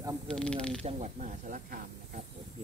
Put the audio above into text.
อำเภอเมืองจังหวัดมหาสารคามนะครับผม